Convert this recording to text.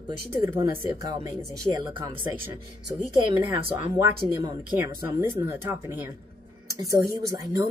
But she took it upon herself, called maintenance, and she had a little conversation. So he came in the house, so I'm watching them on the camera. So I'm listening to her talking to him. And so he was like, no,